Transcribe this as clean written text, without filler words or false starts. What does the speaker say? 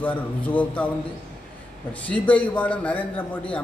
ద్వారా రుజువు అవుతూ ఉంది. మరి సిబిఐ ఇవాళ నరేంద్ర మోడీ,